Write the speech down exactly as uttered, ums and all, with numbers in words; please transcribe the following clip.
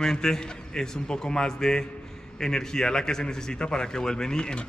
Es un poco más de energía la que se necesita para que vuelvan y